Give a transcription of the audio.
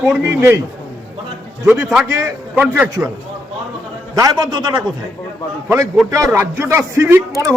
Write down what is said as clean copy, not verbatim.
কর্মী নেই, যদি থাকে কন্ট্রাকচুয়াল, দায়বদ্ধতাটা কোথায়? ফলে গোটা রাজ্যটা সিভিক মনোভাব।